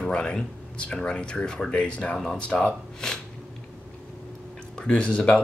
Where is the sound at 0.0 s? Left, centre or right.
Centre.